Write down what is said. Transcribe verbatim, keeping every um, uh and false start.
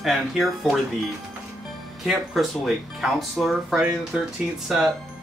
And here for the Camp Crystal Lake Counselor Friday the thirteenth set.